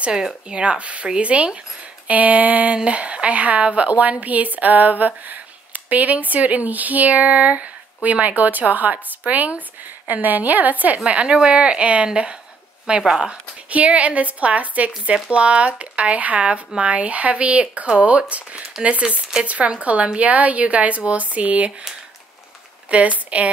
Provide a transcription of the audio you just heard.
So you're not freezing. And I have one piece of bathing suit in here. We might go to a hot springs. And then yeah, that's it. My underwear and my bra. Here in this plastic Ziploc, I have my heavy coat, and it's from Columbia. You guys will see this in